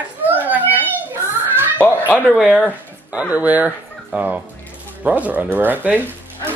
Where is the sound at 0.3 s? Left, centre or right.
Right.